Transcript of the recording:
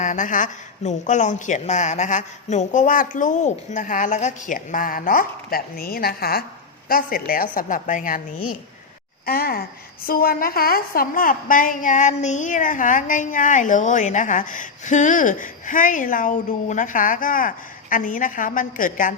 นะคะ หนูก็ลองเขียนมานะคะ หนูก็วาดรูปนะคะ แล้วก็เขียนมาเนาะแบบนี้นะคะ ก็เสร็จแล้วสำหรับใบงานนี้ ส่วนนะคะสำหรับใบงานนี้นะคะง่ายๆเลยนะคะ คือให้เราดูนะคะก็อันนี้นะคะมันเกิดการ